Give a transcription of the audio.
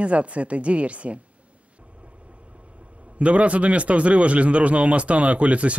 Организации этой диверсии. Добраться до места взрыва железнодорожного моста на околице.